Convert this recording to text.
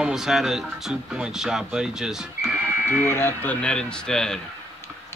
Almost had a 2-point shot, but he just threw it at the net instead.